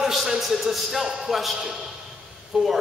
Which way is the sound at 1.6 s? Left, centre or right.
Centre.